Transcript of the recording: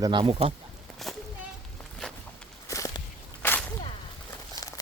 나무가.